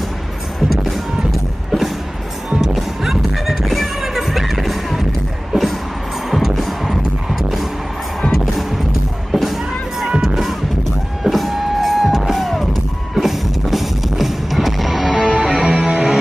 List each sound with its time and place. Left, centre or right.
0.6 s music: centre
9.3 s music: centre
15.1 s music: right